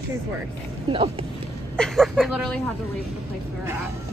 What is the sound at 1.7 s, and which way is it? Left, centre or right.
Speech, centre.